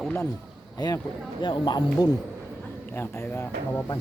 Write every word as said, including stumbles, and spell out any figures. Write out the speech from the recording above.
Ulan. Ayan, ayan, umaambon. Ayan, kaya mapapansin.